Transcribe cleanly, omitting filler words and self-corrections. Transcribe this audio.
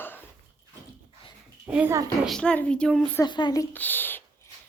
Evet arkadaşlar, videomuz seferlik.